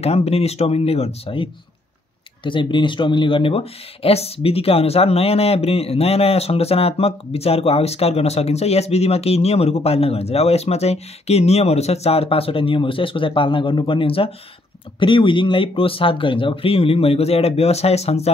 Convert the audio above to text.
काम ब्रेन स्टर्मिङले गर्दछ है। त्यो चाहिँ ब्रेन स्टर्मिङले गर्ने भयो। यस विधिका अनुसार नयाँ नयाँ संरचनात्मक विचारको आविष्कार गर्न सकिन्छ। यस विधिमा केही नियमहरूको पालना गरिन्छ। अब यसमा चाहिँ केही नियमहरू छ, 4-5वटा नियमहरू छ, यसको चाहिँ पालना गर्नुपर्ने हुन्छ। फ्री विलिङलाई प्रोत्साहित गरिन्छ। अब फ्री विलिङ भनेको चाहिँ एउटा व्यवसाय सञ्चालन।